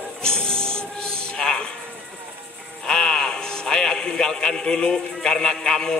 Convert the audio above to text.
Saya tinggalkan dulu karena kamu.